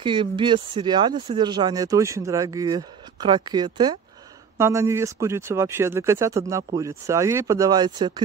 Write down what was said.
Без сериала содержания. Это очень дорогие крокеты. Но она не ест курицу вообще. Для котят одна курица. А ей подавайте.